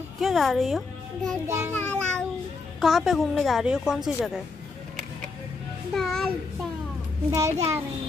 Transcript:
क्यों जा रही हो? घर जा रहा हूँ। कहाँ पे घूमने जा रही हो, कौन सी जगह? घर जा रही हूँ।